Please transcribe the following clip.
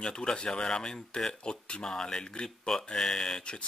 L'impugnatura sia veramente ottimale, il grip è eccezionale.